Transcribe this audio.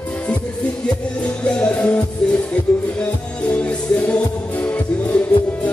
Si se extinguieron ya las luces que iluminaron este amor, si no te importa.